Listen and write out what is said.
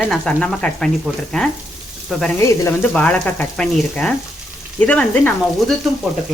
நான் சன்னமாக கட் பண்ணி போட்டிருக்கேன். இப்போ பாருங்கள், இதில் வந்து வாழைக்காய் கட் பண்ணியிருக்கேன். இதை வந்து நம்ம உதுத்தும் போட்டுக்கலாம்.